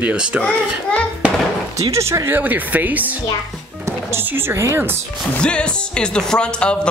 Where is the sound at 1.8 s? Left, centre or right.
Right.